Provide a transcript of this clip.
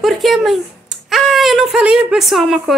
Por que, mãe? Ah, eu não falei pro pessoal uma coisa.